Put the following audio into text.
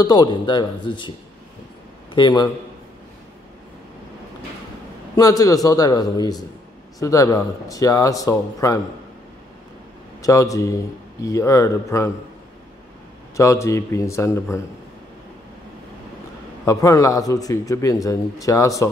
逗点代表的是请，可以吗？那这个时候代表什么意思？是代表甲手 prime 交集乙二的 prime 交集丙三的 prime，把 prime 拉出去就变成甲手。